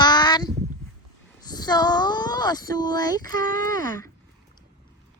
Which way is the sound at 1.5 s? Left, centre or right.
Centre.